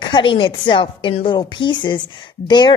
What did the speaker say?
cutting itself in little pieces. There.